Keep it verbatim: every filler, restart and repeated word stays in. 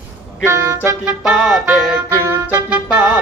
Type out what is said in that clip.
グーチョキパーでグーチョキパー。